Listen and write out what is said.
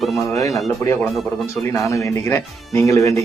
பெருமானாலே நல்லபடியாக குழந்தை பிறக்கும்னு சொல்லி நானும் வேண்டிக்கிறேன். நீங்களும் வேண்டி.